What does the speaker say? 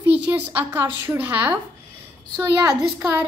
Features a car should have. So yeah, this car